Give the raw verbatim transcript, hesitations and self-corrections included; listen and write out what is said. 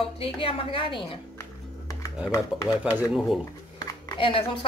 O trigo e a margarina. Aí vai, vai fazer no rolo. É, nós vamos